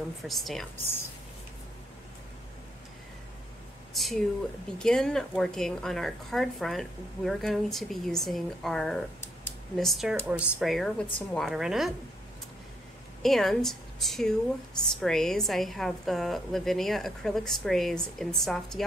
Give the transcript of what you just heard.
For stamps. To begin working on our card front, we're going to be using our mister or sprayer with some water in it and two sprays. I have the Lavinia acrylic sprays in soft yellow.